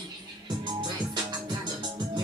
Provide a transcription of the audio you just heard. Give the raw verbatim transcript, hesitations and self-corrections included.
Racks, I got 'em.